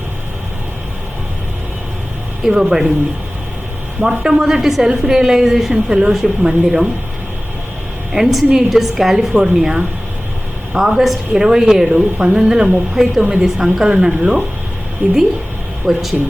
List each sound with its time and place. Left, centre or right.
2.4 s speech: centre
4.0 s a woman's voice: centre
5.7 s speech: centre
8.1 s a woman's voice: centre
15.0 s a woman's voice: right
15.9 s a woman's voice: centre